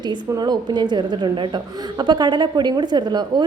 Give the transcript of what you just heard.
ടീസ്പൂണോളം ഉപ്പ് ഞാൻ ചേർത്തിട്ടുണ്ട് കേട്ടോ. അപ്പോൾ കടലപ്പൊടിയും കൂടി ചേർത്തുള്ളൂ.